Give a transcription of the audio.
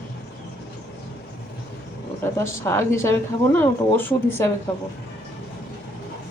ওটা তো আর শাক হিসাবে খাবো না, ওটা ওষুধ হিসাবে খাবো।